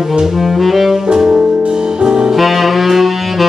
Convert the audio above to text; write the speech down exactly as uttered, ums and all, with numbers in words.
(no speech)